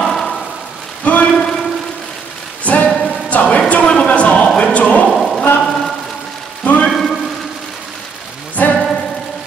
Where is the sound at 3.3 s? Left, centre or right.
Left.